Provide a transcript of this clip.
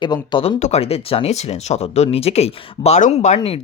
এবং তদন্তকারীদের জানিয়েছিলেন শতদ্রু নিজেকেই বারংবার।